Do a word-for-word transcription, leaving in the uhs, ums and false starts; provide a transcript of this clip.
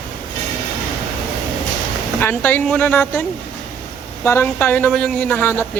Antayin muna natin. Parang tayo naman yung hinahanap.